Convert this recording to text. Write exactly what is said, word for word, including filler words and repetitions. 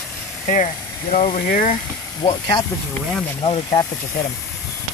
Here, get over here. What catfish just rammed him. Another catfish just hit him.